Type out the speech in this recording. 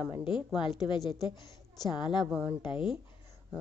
అండి. Quality wise అయితే చాలా బాగుంటాయి.